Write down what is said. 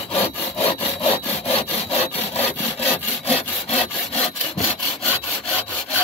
(no speech)